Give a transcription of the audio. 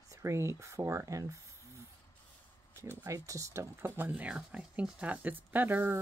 3, 4, and 2. I just don't put one there. I think that is better.